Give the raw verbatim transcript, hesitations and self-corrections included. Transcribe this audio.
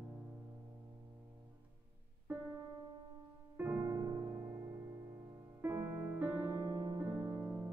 (no speech)